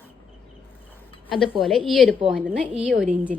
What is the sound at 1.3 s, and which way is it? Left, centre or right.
A woman's voice, centre.